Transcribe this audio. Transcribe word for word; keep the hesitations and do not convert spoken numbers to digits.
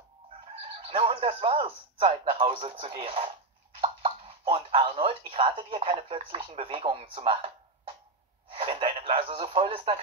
Nun, das war's. Zeit, nach Hause zu gehen. Und Arnold, ich rate dir, keine plötzlichen Bewegungen zu machen. Wenn deine Blase so voll ist, dann